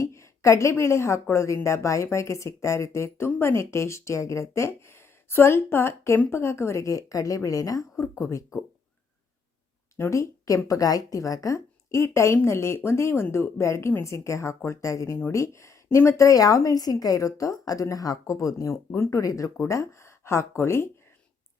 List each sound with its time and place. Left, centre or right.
0.0 s a woman's voice: left
7.9 s a woman's voice: left
10.1 s a woman's voice: left